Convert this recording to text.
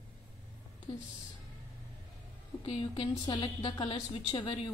This. Okay, you can select the colors whichever you